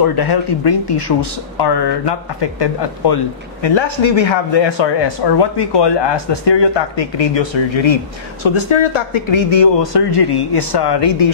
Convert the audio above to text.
Or the healthy brain tissues are not affected at all. And lastly, we have the SRS, or what we call as the stereotactic radiosurgery. So the stereotactic radiosurgery is a radiation